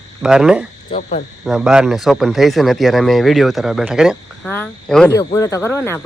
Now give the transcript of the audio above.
12 ને 54. ના, 12:54 થઈ છે ને અત્યારે અમે વિડીયો ઉતારવા બેઠા કરીએ. હા. એવું ને? વિડીયો પૂરો તો કરવો ને આપણે.